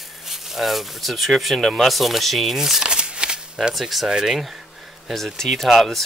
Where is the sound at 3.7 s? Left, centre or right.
Centre.